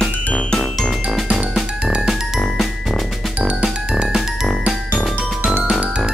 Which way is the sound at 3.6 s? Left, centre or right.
Right.